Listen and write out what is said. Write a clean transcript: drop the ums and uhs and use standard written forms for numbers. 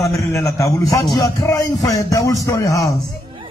Mi rilela double story. But you are crying for a double story house.